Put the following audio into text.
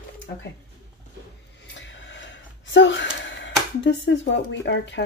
Okay. So this is what we are